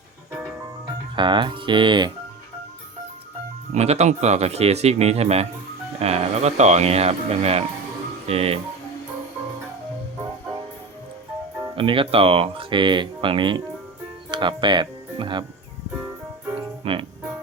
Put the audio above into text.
ขา K มันก็ต้องต่อกับ K ซีกนี้ใช่ไหม แล้วก็ต่ออย่างงี้ครับเป็นแบบ K อันนี้ก็ต่อ K ฝั่งนี้ ขา8นะครับ นี่